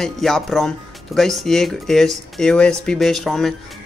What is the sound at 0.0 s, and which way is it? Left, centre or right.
Speech, centre.